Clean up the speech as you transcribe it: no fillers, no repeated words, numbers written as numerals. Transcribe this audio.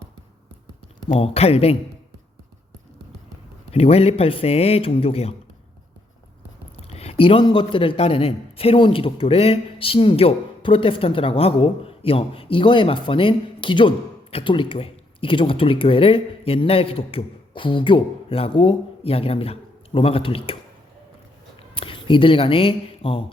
뭐 칼뱅, 그리고 헨리 8세의 종교개혁, 이런 것들을 따르는 새로운 기독교를 신교, 프로테스탄트라고 하고, 이거에 맞서는 기존 가톨릭 교회, 이 기존 가톨릭 교회를 옛날 기독교, 구교라고 이야기를 합니다. 로마 가톨릭교. 이들 간의